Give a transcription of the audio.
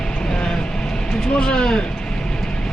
Być może.